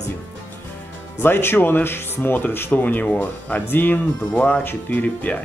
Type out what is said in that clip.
Зайченыш смотрит, что у него. 1, 2, 4, 5.